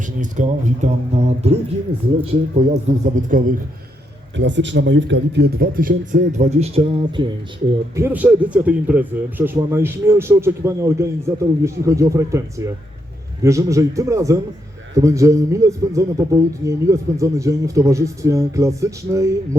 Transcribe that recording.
Nisko, witam na drugim zlocie pojazdów zabytkowych Klasyczna Majówka Lipie 2025. Pierwsza edycja tej imprezy przeszła najśmielsze oczekiwania organizatorów, jeśli chodzi o frekwencję. Wierzymy, że i tym razem to będzie mile spędzone popołudnie, mile spędzony dzień w towarzystwie klasycznej.